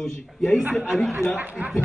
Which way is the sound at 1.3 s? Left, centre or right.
Right.